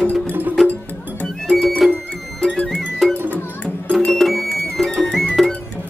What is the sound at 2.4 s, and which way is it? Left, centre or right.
Music, centre.